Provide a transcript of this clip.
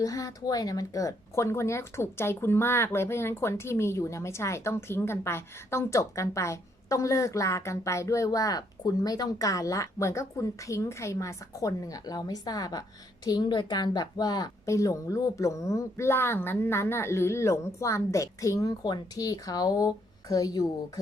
คือห้าถ้วยเนี่ยมันเกิดคนคนนี้ถูกใจคุณมากเลย เพราะฉะนั้นคนที่มีอยู่เนี่ยไม่ใช่ต้องทิ้งกันไป ต้องจบกันไป ต้องเลิกลากันไปด้วยว่าคุณไม่ต้องการละ เหมือนกับคุณทิ้งใครมาสักคนหนึ่งอะเราไม่ทราบอะทิ้งโดยการแบบว่าไปหลงรูปหลงร่างนั้นๆอะหรือหลงความเด็กทิ้งคนที่เขาเคยอยู่เค